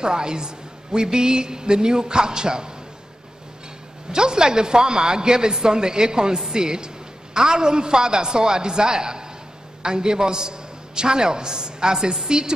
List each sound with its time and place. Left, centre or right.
0.0 s a man's voice: right
4.1 s a man's voice: right